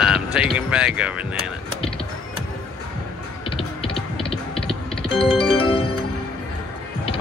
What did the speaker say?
I'm taking back over Nana.